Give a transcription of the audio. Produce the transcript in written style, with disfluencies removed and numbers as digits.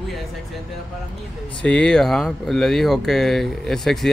Uy, ese accidente era para mí, le dijo. Sí, ajá, le dijo que ese accidente.